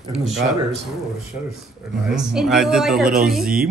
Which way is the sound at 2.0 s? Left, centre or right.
Centre.